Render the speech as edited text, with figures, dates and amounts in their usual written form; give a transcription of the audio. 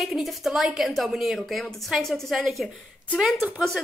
Zeker niet even te liken en te abonneren, oké? Want het schijnt zo te zijn dat je 20%